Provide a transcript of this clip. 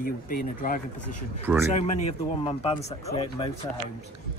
You would be in a driving position. Brilliant. So many of the one-man bands that create motorhomes.